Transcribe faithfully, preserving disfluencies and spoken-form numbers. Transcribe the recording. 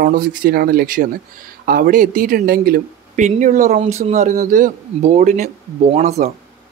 Round of സിക്സ്റ്റീനാണ് ലക്ഷ്യമെന്ന്. അവിടെ എത്തിയിട്ടുണ്ടെങ്കിലും പിന്നെയുള്ള റൗണ്ട്സ് എന്ന് പറയുന്നത് ബോർഡിന് ബോണസാണ്.